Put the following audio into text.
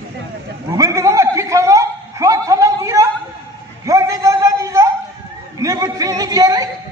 Gubin dengan mati thanga, kho thanang bira, yonje jaja dija, ini butri ni biare.